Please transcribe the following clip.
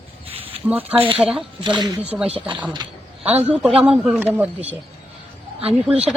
মদ খাওয়া খাইরা জলের মধ্যে চবাইছে তারা আমাকে। তারা জোর করে আমার মুখের মধ্যে মদ দিছে। আমি পুলিশের।